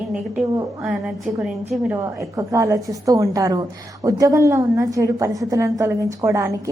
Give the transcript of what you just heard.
Negative energy గురించి మీరు ఎక్కువగా ఆలోచిస్తూ ఉంటారు. ఉద్యోగంలో ఉన్న చెడు పరిస్థితులను తొలగించుకోవడానికి.